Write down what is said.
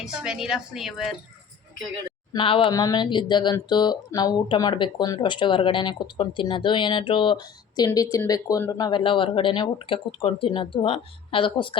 Vanilla flavour. ನಾವು ಅಮ್ಮ ಮನೇಲಿದ್ದಾಗಂತೂ ನಾವು ಊಟ ಮಾಡಬೇಕು ಅಂದರೂ ಅಷ್ಟೇ ಹೊರ್ಗಡೆನೇ ಕುತ್ಕೊಂಡು ತಿನ್ನೋದು. ಏನಾದರೂ ತಿಂಡಿ ತಿನ್ನಬೇಕು ಅಂದರೂ ನಾವೆಲ್ಲ ಹೊರ್ಗಡೆನೇ ಒಟ್ಟಿಗೆ ಕುತ್ಕೊಂಡು ತಿನ್ನೋದು. ಅದಕ್ಕೋಸ್ಕರ.